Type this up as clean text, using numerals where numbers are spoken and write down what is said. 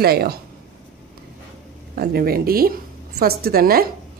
മനസ്സിലായോ? അതിനുവേണ്ടി ഫസ്റ്റ് തന്നെ